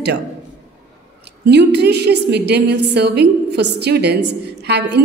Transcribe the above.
Nutritious midday meal serving for students have